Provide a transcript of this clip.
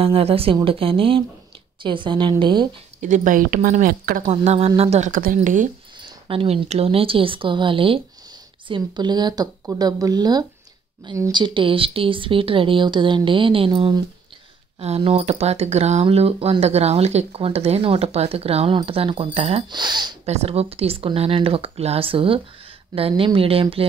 కదా శివుడికని చేశానండి. ఇది బయట మనం ఎక్కడ కొందామన్నా దొరకదండి, మనం ఇంట్లోనే చేసుకోవాలి. సింపుల్గా తక్కువ డబ్బుల్లో మంచి tasty sweet ready అవుతుందండి. నేను 125 గ్రాములు, 100 గ్రాములకి ఎక్కువ ఉంటుంది, 125 గ్రాములు ఉంటుంది అనుకుంటా. పెసరపప్పు తీసుకున్నానండి ఒక గ్లాసు. దాన్ని మీడియం ఫ్లేమ్.